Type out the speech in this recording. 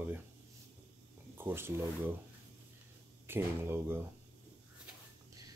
Of course, the logo, King logo.